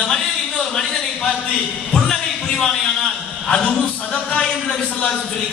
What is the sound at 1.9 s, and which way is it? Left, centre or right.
Music, centre.